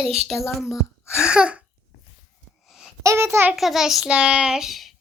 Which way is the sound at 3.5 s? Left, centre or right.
Centre.